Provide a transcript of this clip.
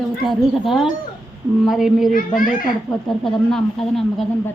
అవుతారు కదా, మరి మీరు ఇబ్బంది పడిపోతారు కదమ్మా, అమ్మ కదా అమ్మ కదా.